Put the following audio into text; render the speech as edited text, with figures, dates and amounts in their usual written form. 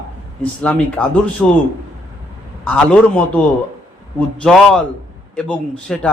Islamic আদর্শ আলোর মতো উজ্জ্বল এবং সেটা।